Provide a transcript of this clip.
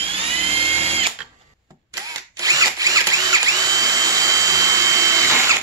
(no speech)